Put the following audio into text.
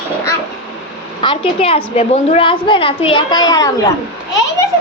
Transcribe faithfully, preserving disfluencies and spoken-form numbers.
আর কে কে আসবে? বন্ধুরা আসবে না তুই একাই আর আমরা? এই যে।